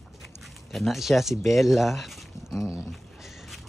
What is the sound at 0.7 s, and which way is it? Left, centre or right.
Speech, centre.